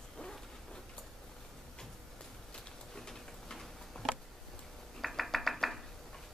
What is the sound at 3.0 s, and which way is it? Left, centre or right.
Tick-tock, centre.